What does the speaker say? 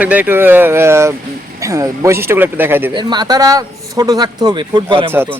একটু বৈশিষ্ট্যগুলো একটু দেখাই দিবে। এর মাথাটা ছোট থাকতে হবে ফুটবলের মতন।